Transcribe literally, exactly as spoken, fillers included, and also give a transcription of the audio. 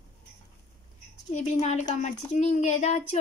இப்படி நாலுக்கா மடிச்சிட்டு நீங்கள் ஏதாச்சும்.